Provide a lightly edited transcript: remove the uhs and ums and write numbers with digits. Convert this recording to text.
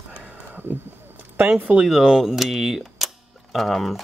Thankfully, though, the